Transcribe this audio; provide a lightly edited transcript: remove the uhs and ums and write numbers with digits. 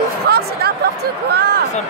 France, c'est n'importe quoi.